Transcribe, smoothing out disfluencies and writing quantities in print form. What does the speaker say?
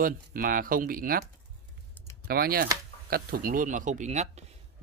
Luôn mà không bị ngắt các bác nhé, cắt thủng luôn mà không bị ngắt.